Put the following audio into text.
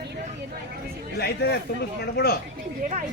ಇಲ್ಲ ಐತೆ, ತುಂಬಿಸ್ ಮಾಡ್ಬಿಡು.